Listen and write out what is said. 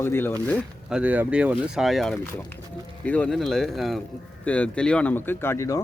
பகுதியில் வந்து அது அப்படியே வந்து சாய ஆரம்பிச்சிடும். இது வந்து நல்ல தெளிவாக நமக்கு காட்டிடும்.